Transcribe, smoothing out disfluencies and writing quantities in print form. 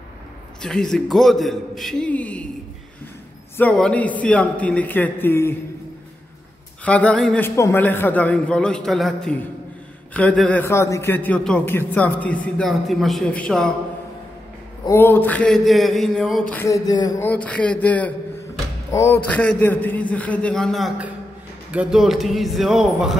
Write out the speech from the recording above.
תראי איזה גודל, פשי. זהו, אני סיימתי, ניקיתי. חדרים, יש פה מלא חדרים, כבר לא השתלטתי. חדר אחד, ניקיתי אותו, קרצפתי, סידרתי מה שאפשר. עוד חדר, הנה עוד חדר, עוד חדר, עוד חדר, תראי איזה חדר ענק, גדול, תראי איזה אור.